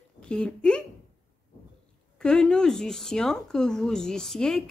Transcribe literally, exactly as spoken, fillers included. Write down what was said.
Qu'il eût, que nous eussions, que vous eussiez.